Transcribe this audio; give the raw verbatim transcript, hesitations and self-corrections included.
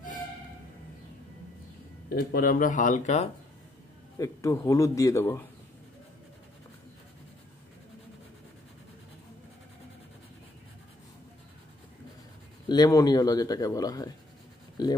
এরপরে আমরা হালকা একটু হলুদ দিয়ে দেবো। লেমন ইয়েলো যেটাকে বলা হয়।